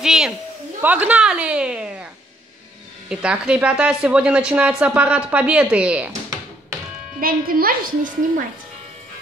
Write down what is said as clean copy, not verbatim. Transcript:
Один. Погнали! Итак, ребята, сегодня начинается парад Победы. Дань, ты можешь не снимать?